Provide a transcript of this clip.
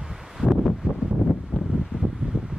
(no speech)